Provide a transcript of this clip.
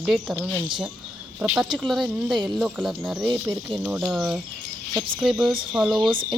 Update தரணும்னு நினச்சேன். அப்புறம் பர்டிகுலராக இந்த எல்லோ கலர் நிறைய பேருக்கு என்னோடய சப்ஸ்கிரைபர்ஸ், ஃபாலோவர்ஸ்.